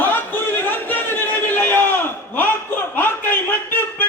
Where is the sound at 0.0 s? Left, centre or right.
Left.